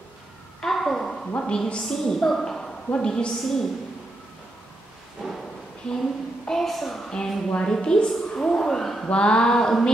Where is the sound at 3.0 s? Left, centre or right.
Centre.